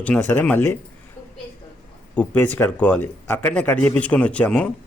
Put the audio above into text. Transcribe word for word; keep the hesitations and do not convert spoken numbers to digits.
వచ్చినా సరే మళ్ళీ ఉప్పేసి కడుక్కోవాలి. అక్కడనే కట్ చేయించుకొని వచ్చాము.